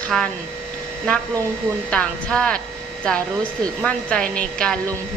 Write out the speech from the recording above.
คัญ นักลงทุนต่างชาติจะรู้สึกมั่นใจในการลงทุน